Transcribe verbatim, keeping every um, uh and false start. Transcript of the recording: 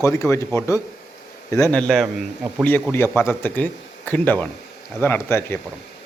கொதிக்க வச்சு போட்டு இதை நல்ல ம், புளியக்கூடிய பதத்துக்கு கிண்ட வேணும். அதுதான் அடுத்த செய்யப்படும்.